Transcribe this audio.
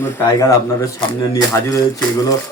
Tiger আপনাদের সামনে নিয়ে হাজির হয়েছে। এগুলো।